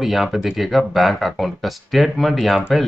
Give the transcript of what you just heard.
यहाँ पे देखिएगा बैंक अकाउंट का स्टेटमेंट यहाँ पे।